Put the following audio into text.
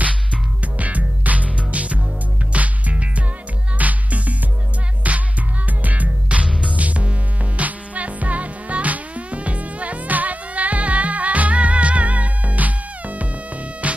This is West Side for life. This is West Side for life.